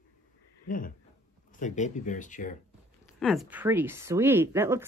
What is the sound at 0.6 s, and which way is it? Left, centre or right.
Speech, left.